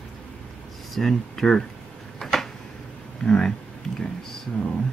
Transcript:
Center. Alright, okay, so.